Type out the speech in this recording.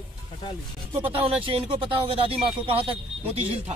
हटा लीजिए। इनको पता होना चाहिए, इनको पता होगा दादी माँ को कहाँ तक मोती झील था।